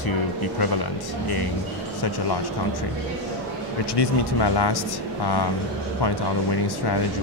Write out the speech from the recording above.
To be prevalent in such a large country. Which leads me to my last point on the winning strategy.